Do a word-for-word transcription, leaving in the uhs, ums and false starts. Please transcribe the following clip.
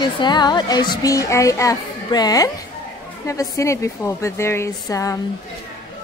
This out, H B A F brand. Never seen it before, but there is um,